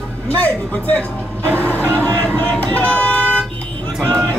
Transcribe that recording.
Maybe, potentially.